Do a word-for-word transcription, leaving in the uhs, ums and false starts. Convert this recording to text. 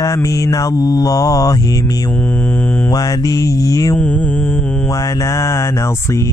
من الله من ولي ولا نصير.